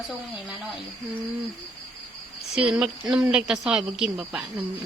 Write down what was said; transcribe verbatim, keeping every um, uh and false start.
ส่งให้มาหน่อยอยู่ อืมซื้อนมนมเล็กตะซอยบ่กินบ่ปะนม